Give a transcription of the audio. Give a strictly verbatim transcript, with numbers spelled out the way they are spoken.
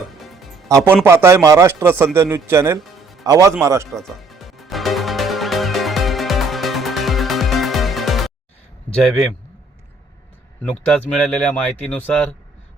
आपण पाहताय महाराष्ट्र संध्या news channel, आवाज महाराष्ट्राचा. जय भीम. नुकताच मिळालेल्या माहितीनुसार.